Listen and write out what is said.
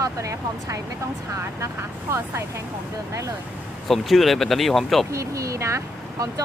ตัวนี้พร้อมใช้ไม่ต้องชาร์จนะคะถอดใส่แผงของเดิมได้เลย สมชื่อเลยแบตเตอรี่พร้อมจบ PT นะ พร้อมจบ.